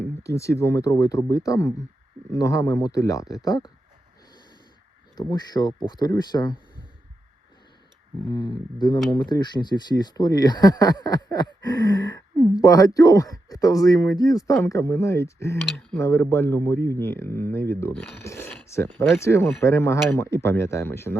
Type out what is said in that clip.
Кінці двометрової труби, і там ногами мотиляти, так? Тому що, повторюся, динамометричні ці всі історії багатьом, хто взаємодіє з танками, навіть на вербальному рівні невідомі. Все, працюємо, перемагаємо і пам'ятаємо, що